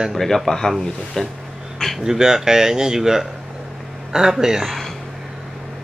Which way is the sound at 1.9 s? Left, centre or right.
Centre.